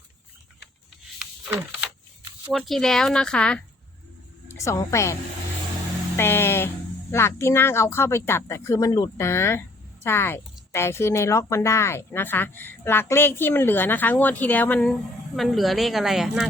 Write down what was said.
งวดที่แล้วนะคะ28แต่หลักที่นั่งเอาเข้าไปจับแต่คือมันหลุดนะ ใช่ แต่คือในล็อกมันได้นะคะ หลักเลขที่มันเหลือนะคะ งวดที่แล้วมันเหลือเลขอะไรอะนั่ง